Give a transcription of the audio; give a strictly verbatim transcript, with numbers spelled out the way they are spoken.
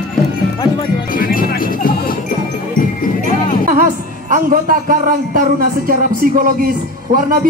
Maju, maju, maju. Khas anggota Karang Taruna secara psikologis warna biru.